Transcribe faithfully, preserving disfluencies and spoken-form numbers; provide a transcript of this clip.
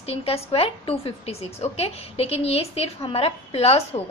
का square two fifty six. Okay, लेकिन ये सिर्फ हमारा प्लस होगा।